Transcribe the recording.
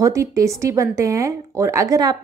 बहुत ही टेस्टी बनते हैं। और अगर आप